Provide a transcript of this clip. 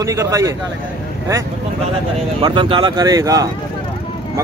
नहीं करता ये है, बर्तन काला करेगा।